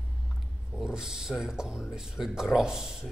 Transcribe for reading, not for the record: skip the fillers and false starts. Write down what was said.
Forse con le sue grosse